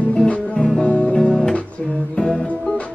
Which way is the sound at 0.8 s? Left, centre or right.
Left.